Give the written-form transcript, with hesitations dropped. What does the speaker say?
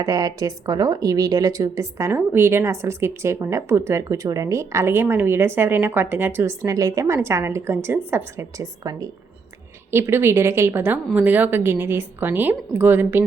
తయారు చేసుకోవాలో ఈ వీడియోలో చూపిస్తాను. వీడియోని అసలు స్కిప్ చేయకుండా పూర్తి వరకు చూడండి. అలాగే మన వీడియోస్ ఎవరైనా కొత్తగా చూస్తున్నట్లయితే మన ఛానల్ని కొంచెం సబ్స్క్రైబ్ చేసుకోండి. ఇప్పుడు వీడియోలోకి వెళ్ళిపోదాం. ముందుగా ఒక గిన్నె తీసుకొని గోధుమ పిండి.